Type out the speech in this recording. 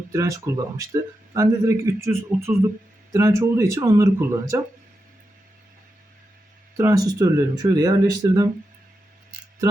Direnç kullanmıştı. Ben de direkt 330'luk direnç olduğu için onları kullanacağım. Transistörlerimi şöyle yerleştirdim.